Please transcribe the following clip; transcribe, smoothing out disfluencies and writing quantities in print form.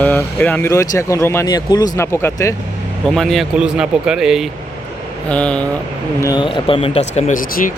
আমি রয়েছে এখন রোমানিয়া কুলুজ নাপোকাতে। রোমানিয়া কুলুজ নাপোকার এই অ্যাপার্টমেন্ট আজকে আমরা এসেছি।